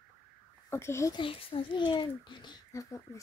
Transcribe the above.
Okay, hey guys, Leslie here. I've got my